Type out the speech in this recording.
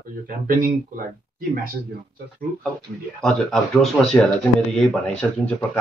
यो क्याम्पेनिङको लागि के म्यासेज दिनुहुन्छ थ्रु मिडिया? हजुर, अब डुवर्सवासीहरूलाई चाहिँ मेरो यही भनाइ छ, जुन चाहिँ प्रकार।